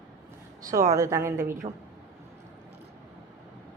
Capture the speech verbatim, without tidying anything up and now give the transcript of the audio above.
So அதுதாங்க இந்த video.